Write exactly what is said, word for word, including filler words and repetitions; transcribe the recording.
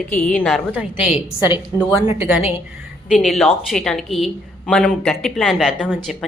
నర్మద అయితే సరే నువ్వు అన్నట్టుగానే దీన్ని లాక్ చేయడానికి మనం గట్టి ప్లాన్ వేద్దామని చెప్పని.